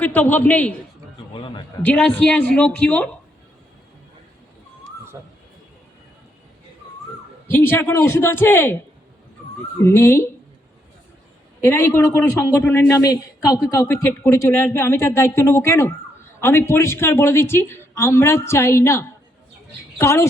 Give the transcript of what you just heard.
তো অভাব নেই। Jealousy has no cure. হিংসার কোনো ওষুধ আছে? নেই। এরাই কোনো কোনো সংগঠনের নামে কাউকে কাউকে থ্রেট করে চলে আসবে, আমি তার দায়িত্ব নেবো কেন? আমি পরিষ্কার বলে দিচ্ছি, আমরা চাই না কারো।